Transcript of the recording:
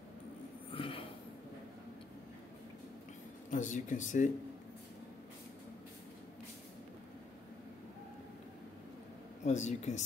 As you can see,